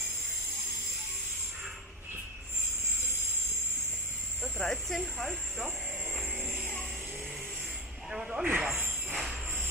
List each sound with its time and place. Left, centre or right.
4.4 s a sound: centre
4.9 s speech: centre
8.1 s speech: centre
8.5 s speech: right
9.1 s jingle bell: centre